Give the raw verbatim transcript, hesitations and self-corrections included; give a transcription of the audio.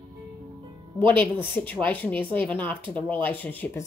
Whatever the situation is, even after the relationship is